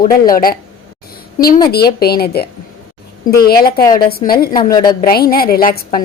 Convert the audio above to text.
உடலோட நிம்மதியை பேணுது. இந்த ஏலக்காயோட ஸ்மெல் நம்மளோட பிரெயினை ரிலாக்ஸ் பண்ணுது.